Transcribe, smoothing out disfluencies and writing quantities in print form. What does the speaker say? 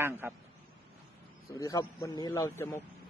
างครับ สวัสดีครับ วันนี้เราจะมา